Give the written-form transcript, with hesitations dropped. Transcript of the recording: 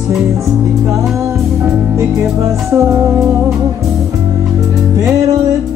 Sé explicarte qué pasó, pero.